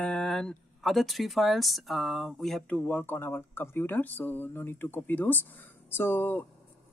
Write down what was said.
And other three files we have to work on our computer, so no need to copy those. So.